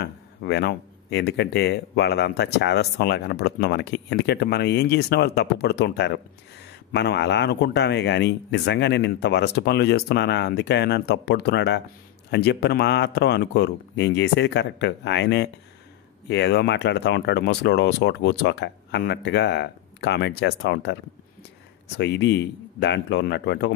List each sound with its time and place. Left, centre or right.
0.0 s speech: left